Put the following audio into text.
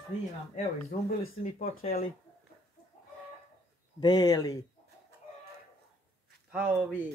Snimam, evo i zumbili su mi počeli. Beli. Pa ovi.